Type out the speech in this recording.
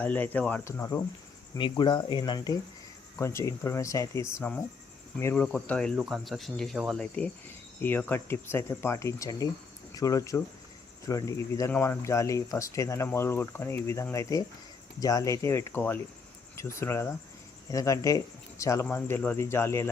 అయితే వాడుతున్నారు. మీకు కూడా ఏంటంటే కొంచెం ఇన్ఫర్మేషన్ అయితే ఇస్తున్నాము. మీరు కూడా కొత్తగా ఇల్లు కన్స్ట్రక్షన్ చేసే వాళ్ళైతే ఈ యొక్క టిప్స్ అయితే పాటించండి. చూడొచ్చు, చూడండి, ఈ విధంగా మనం జాలి ఫస్ట్ ఏంటంటే మొదలు కొట్టుకొని ఈ విధంగా అయితే జాలి అయితే పెట్టుకోవాలి. చూస్తున్నారు కదా, ఎందుకంటే చాలామంది తెలియదు జాలి ఎలా.